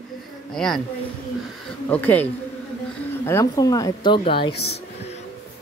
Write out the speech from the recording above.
Ayan. Okay. Alam ko nga ito, guys.